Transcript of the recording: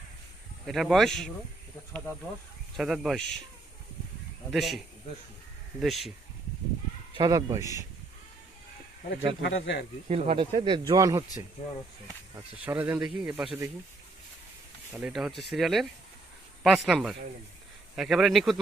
এটার বয়স? এটা 6 দাঁত বয়স। 6 দাঁত বয়স, দেশি। দেশি। দেশি, 6 দাঁত বয়স। মানে খিল ফাটাছে আর কি। খিল ফাটেছে, দিয়ে জোয়ান হচ্ছে। জোয়ান হচ্ছে। আচ্ছা, সরে দেন দেখি, এ পাশে দেখি। তাহলে এটা হচ্ছে সিরিয়ালের 5 নাম্বার, একেবারে নিখুঁত।